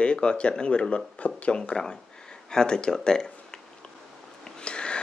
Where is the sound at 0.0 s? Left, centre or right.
Centre.